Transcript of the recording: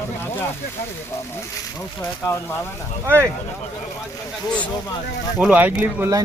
951માં આવે ને. ઓલો આગલી લાઈન.